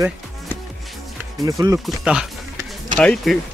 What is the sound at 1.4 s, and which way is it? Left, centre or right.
Speech, centre.